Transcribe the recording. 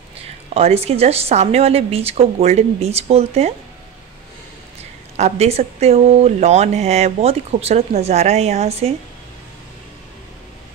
और इसके जस्ट सामने वाले बीच को गोल्डन बीच बोलते हैं। आप देख सकते हो लॉन है, बहुत ही खूबसूरत नज़ारा है यहाँ से।